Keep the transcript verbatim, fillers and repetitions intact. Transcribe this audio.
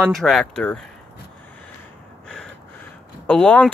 Contractor. A long